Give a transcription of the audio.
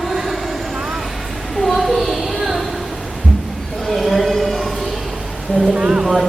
กลัวผีอ่ะ ถ้าอย่างนั้น เราจะบีบคอ